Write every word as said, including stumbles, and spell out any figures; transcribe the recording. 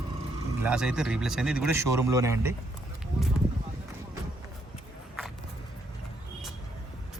Glass అయితే replace అయింది. ఇది కూడా షోరూంలోనే అండి.